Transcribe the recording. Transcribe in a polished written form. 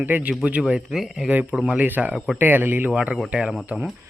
అంటే జిబ్బు జిబ్బు అవుతుంది. ఇక ఇప్పుడు మళ్ళీ కొట్టేయాలి, నీళ్ళు వాటర్ కొట్టేయాలి మొత్తము.